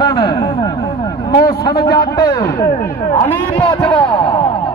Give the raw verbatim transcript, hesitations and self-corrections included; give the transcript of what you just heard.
Mohsin Jatt, Ali Bajwa.